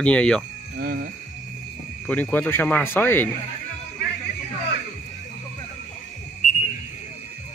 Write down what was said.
Aí, ó. Uhum. Por enquanto eu chamava só ele.